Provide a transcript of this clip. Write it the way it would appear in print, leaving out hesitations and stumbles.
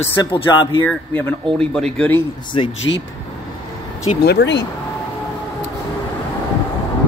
A simple job here. We have an oldie but a goodie. This is a Jeep Liberty.